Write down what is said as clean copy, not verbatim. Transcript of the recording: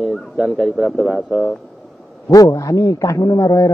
जानकारी प्राप्त भएको छ। हो, हामी काठमाडौँमा रहेर।